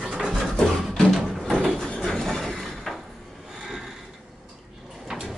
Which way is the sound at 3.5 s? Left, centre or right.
Centre.